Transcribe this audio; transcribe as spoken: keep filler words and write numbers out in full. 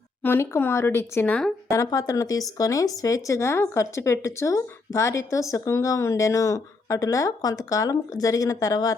మునికుమారుడిచ్చిన ధనపాత్రను తీసుకొని స్వేచ్ఛగా ఖర్చు పెట్టుచు భార్యతో సుఖంగా ఉండెను. అటుల కొంతకాలం జరిగిన తర్వాత.